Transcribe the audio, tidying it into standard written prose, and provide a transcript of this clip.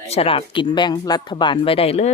ฉลากกินแบ่งรัฐบาลไว้ได้เล